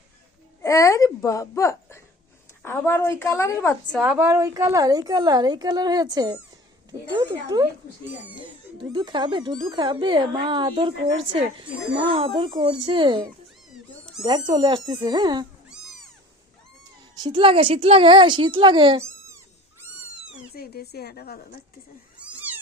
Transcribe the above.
আরে বাবা, আবার ওই কালারের বাচ্চা, আবার ওই কালার, এই কালার, এই কালার হয়েছে। টুটু টুটু, দুধু খাবে, দুধু খাবে, মা আদর করছে, মা আদর করছে। দেখ চলে আসতেছে। হ্যাঁ, শীত লাগে, শীত লাগে, শীত লাগে। চেহারা ভালো লাগতেছে।